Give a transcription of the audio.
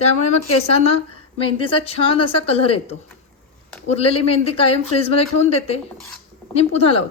त्यामुळे मग केसांना मेहंदीचा छान असा कलर येतो. उरलेली मेहंदी कायम फ्रीजमध्ये ठेवून देते आणि पुन्हा लावते.